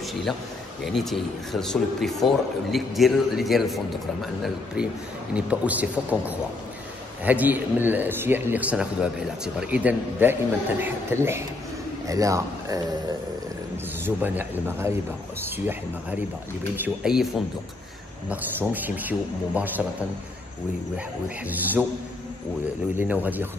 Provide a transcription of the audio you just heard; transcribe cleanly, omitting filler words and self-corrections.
ليلة، يعني تيخلصوا le prix fort اللي داير الفندق، رغم ان ال prix يعني pas aussi fort qu'on croit. هذه من الأشياء اللي خصنا ناخذوها بعين الاعتبار. إذا دائما تلح على الزبناء المغاربة والسياح المغاربة اللي بيمشيو اي فندق، ما خصهمش يمشيو مباشرة ويحجزوا، لأنه غادي ياخذ.